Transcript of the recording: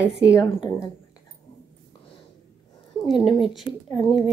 స్పైసీగా ఉంటుంది అనమాట. ఎండుమిర్చి అన్నీ.